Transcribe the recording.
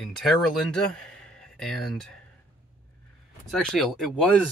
In Terra Linda, and it's actually, it was